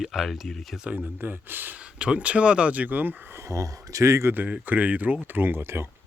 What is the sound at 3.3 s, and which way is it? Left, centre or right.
Speech, right.